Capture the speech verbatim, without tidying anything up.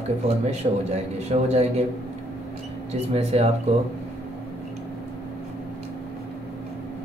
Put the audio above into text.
आपके फ़ोन में शो हो जाएंगे शो हो जाएंगे जिसमें से आपको।